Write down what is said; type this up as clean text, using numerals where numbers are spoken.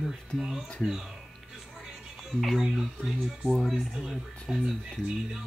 52. He only did what he had to do.